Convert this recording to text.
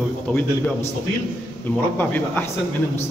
بيبقى طويل ده اللي بيبقى مستطيل، المربع بيبقى أحسن من المستطيل.